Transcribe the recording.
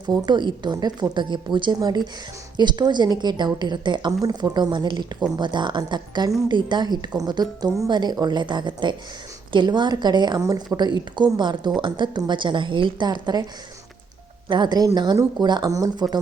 Photo ಇತ್ತು ಅಂದರೆ ಫೋಟೋಗೆ ಪೂಜೆ ಮಾಡಿ. ಎಷ್ಟೋ ಜನಕ್ಕೆ ಡೌಟ್ ಇರುತ್ತೆ, ಅಮ್ಮನ ಫೋಟೋ ಮನೇಲಿ ಇಟ್ಕೊಬೋದಾ ಅಂತ. ಖಂಡಿತ ಇಟ್ಕೊಬೋದು, ತುಂಬಾ ಒಳ್ಳೆಯದಾಗತ್ತೆ. ಕೆಲವಾರು ಕಡೆ ಅಮ್ಮನ ಫೋಟೋ ಇಟ್ಕೊಬಾರ್ದು ಅಂತ ತುಂಬ ಜನ ಹೇಳ್ತಾ ಇರ್ತಾರೆ. ಆದರೆ ನಾನು ಕೂಡ ಅಮ್ಮನ ಫೋಟೋ.